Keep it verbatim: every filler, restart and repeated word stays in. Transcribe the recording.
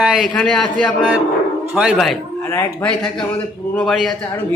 এখানে আছে আপনার ছয় ভাই, আর এক ভাই থাকে আমাদের পুরনো বাড়ি আছে আরও।